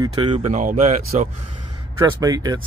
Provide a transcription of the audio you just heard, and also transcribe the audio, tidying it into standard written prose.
YouTube and all that. So trust me, it's